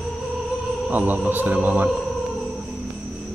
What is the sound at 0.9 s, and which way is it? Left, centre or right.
Speech, right.